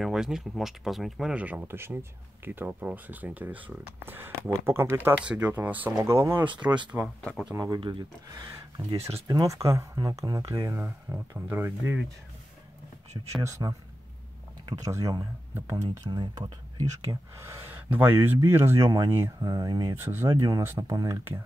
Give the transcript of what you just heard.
Возникнут, можете позвонить менеджерам, уточнить какие-то вопросы, если интересуют. Вот, по комплектации идет у нас само головное устройство. Так вот оно выглядит. Здесь распиновка наклеена. Вот Android 9. Все честно. Тут разъемы дополнительные под фишки. Два USB разъема, они имеются сзади у нас на панельке.